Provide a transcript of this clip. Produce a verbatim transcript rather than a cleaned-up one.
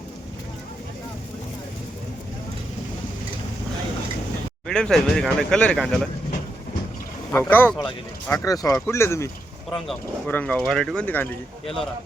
Medium साईजमध्ये कांदा, colour आहे कांद्याला भाऊ का हो? सोळा गेले. अकरा सोळा. कुठले तुम्ही? पुरणगाव. पुरणगाव. व्हरायटी कोणती कांद्याची? येलोरा.